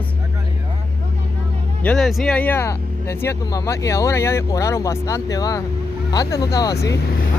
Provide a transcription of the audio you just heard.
La calidad. Yo le decía a tu mamá que ahora ya decoraron bastante, va. Antes no estaba así.